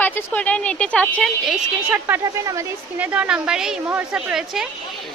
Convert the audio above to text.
Purchase করে নিতে চাচ্ছেন, এই স্ক্রিনশট পাঠাবেন আমাদের স্ক্রিনে দেওয়া নাম্বারে, ইমো হোয়াটসঅ্যাপ রয়েছে।